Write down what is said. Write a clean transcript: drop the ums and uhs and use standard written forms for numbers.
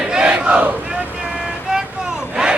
ಬೇಕೇ ಬೇಕು.